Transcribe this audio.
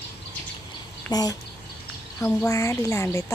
Đây, hôm qua đi làm về.